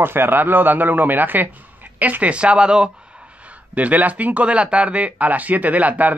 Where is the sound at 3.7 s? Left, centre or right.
Right.